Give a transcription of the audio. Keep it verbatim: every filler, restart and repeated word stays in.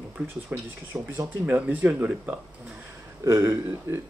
Non plus que ce soit une discussion byzantine, mais à mes yeux, elle ne l'est pas. Euh,